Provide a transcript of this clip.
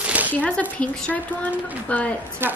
She has a pink striped one, but that